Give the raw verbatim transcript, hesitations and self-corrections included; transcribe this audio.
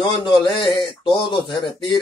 No aleje, todo se retire.